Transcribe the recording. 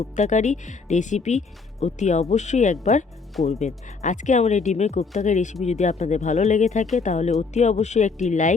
Kofta curry recipe অতি অবশ্যই একবার করবেন। আজকে আমার এই ডিমের কোপ্তাকারি রেসিপি যদি আপনাদের ভালো লেগে থাকে তাহলে অতি অবশ্যই একটি লাইক।